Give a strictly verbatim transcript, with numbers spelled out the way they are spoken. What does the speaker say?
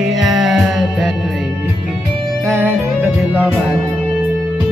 And battery. And battery low.